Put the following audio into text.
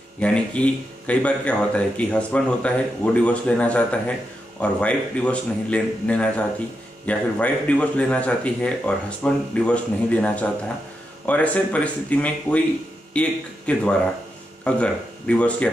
यानी कि कई बार क्या होता है कि हस्बैंड होता है वो डिवोर्स लेना चाहता है और वाइफ डिवोर्स नहीं लेना चाहती, या फिर वाइफ डिवोर्स लेना चाहती है और हस्बैंड डिवोर्स नहीं देना चाहता। और ऐसे परिस्थिति में कोई एक के द्वारा अगर डिवोर्स की